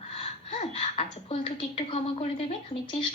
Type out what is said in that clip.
হ্যাঁ, আচ্ছা, ভুল ত্রুটি একটু ক্ষমা করে দেবেন। আমি চেষ্টা।